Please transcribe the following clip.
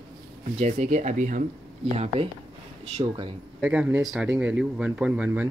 जैसे कि अभी हम यहाँ पे शो करेंगे। क्या हमने स्टार्टिंग वैल्यू 1.11।